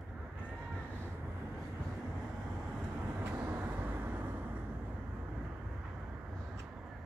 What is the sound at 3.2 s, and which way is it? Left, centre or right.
Vehicle, right.